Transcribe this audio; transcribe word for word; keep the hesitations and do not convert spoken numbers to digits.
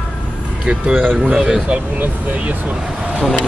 Que esto es algunas de Algunas de ellas son. Son.